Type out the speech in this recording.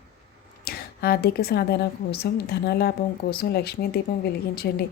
ఆర్థిక సాధన కోసం, ధనలాభం కోసం లక్ష్మీ దీపం వెలిగించండి.